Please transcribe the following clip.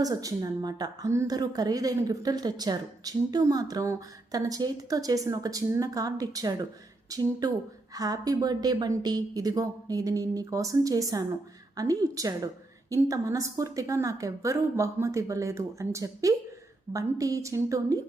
వచ్చిందనమాట. అందరూ ఖరీదైన గిఫ్టులు తెచ్చారు. చింటూ మాత్రం తన చేతితో చేసిన ఒక చిన్న కార్డు ఇచ్చాడు. చింటూ, హ్యాపీ బర్త్డే బంటి, ఇదిగో నీది నేను నీ కోసం చేశాను అని ఇచ్చాడు. ఇంత మనస్ఫూర్తిగా నాకెవ్వరూ బహుమతి ఇవ్వలేదు అని చెప్పి బంటి చింటూని.